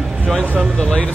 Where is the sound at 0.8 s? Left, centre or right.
Left.